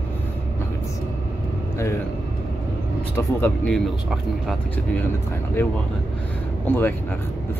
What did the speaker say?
Maar goed. Daarvoor heb ik nu inmiddels achter me gelaten. Ik zit nu weer in de trein naar Leeuwarden. Onderweg naar de